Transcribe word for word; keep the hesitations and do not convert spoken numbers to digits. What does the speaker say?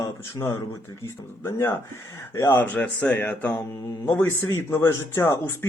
Починаю робити якісь там завдання. Я вже все, я там новий світ, нове життя, успіх.